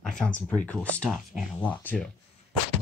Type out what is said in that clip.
I found some pretty cool stuff, and a lot too.